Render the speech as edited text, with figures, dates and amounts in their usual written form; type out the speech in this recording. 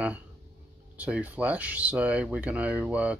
to flash, so we're going to